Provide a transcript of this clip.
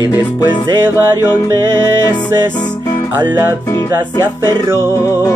Después de varios meses a la vida se aferró.